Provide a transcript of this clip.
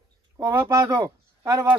ઓવે પાછો. અને.